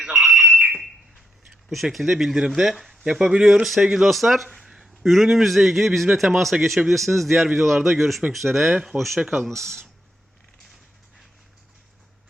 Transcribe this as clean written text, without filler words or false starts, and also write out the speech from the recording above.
Bu şekilde bildirimde yapabiliyoruz sevgili dostlar. Ürünümüzle ilgili bizimle temasa geçebilirsiniz. Diğer videolarda görüşmek üzere. Hoşça kalınız.